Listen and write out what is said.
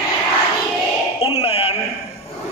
उन्नयन।